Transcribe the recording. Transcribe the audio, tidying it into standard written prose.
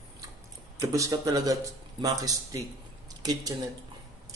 The best ka talaga, Maki Steak Kitchenette.